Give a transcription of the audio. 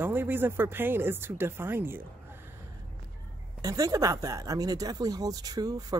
The only reason for pain is to define you. And think about that. I mean, it definitely holds true for